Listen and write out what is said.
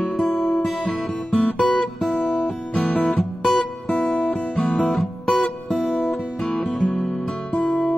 (no speech)